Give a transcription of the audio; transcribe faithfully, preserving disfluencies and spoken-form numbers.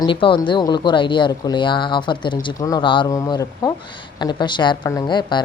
கண்டிப்பாக வந்து உங்களுக்கு ஒரு ஐடியா இருக்கும் இல்லையா? ஆஃபர் தெரிஞ்சுக்கணுன்னு ஒரு ஆர்வமும் இருக்கும். கண்டிப்பாக ஷேர் பண்ணுங்கள். பாருங்கள்.